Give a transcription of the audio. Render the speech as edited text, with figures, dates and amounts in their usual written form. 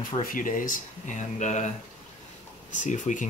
For a few days and see if we can